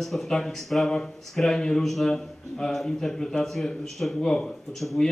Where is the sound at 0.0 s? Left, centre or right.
Centre.